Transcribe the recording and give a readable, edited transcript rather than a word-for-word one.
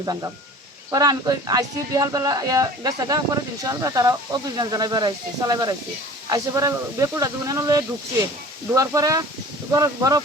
ভাঙ্গাম। পরে আমি কই আইসি বিহালবেলা ইয়া গেছে গা, পরে দিন সকালবেলা তারা অভিযান জানাই বেড়াইছে, চালাই বেড়াইছে। আইসে পরে বেকুড়া যখন এনে লয়ে ঢুকছে, ঢুকার পরে বড় বড়।